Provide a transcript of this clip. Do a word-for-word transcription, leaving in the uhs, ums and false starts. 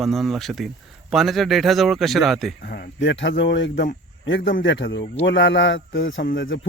बांधवांना लक्षात येईल. पाण्याच्या देठाजवळ कसे राहते? हा, देठाजवळ, एकदम एकदम देठाजवळ. गोल आला तर समजायचं.